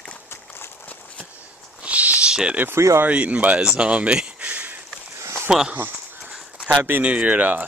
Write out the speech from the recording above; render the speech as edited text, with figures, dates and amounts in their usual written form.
Shit, if we are eaten by a zombie, well, Happy New Year to us.